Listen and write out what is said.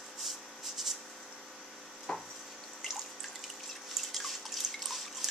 (no speech)